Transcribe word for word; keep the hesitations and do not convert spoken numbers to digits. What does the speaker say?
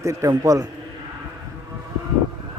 Temple.